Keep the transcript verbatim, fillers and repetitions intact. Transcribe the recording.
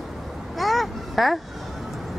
Huh?